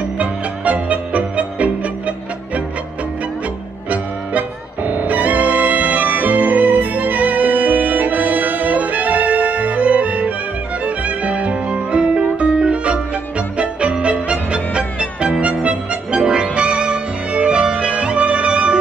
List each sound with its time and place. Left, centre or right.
0.2 s music: right
3.9 s music: right